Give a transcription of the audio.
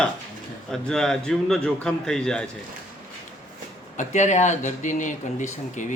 જીવનો જોખમ થઈ જાય છે. અત્યારે આ દર્દીની કન્ડિશન કેવી?